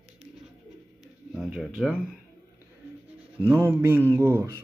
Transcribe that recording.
Nan Georgia. No bingo.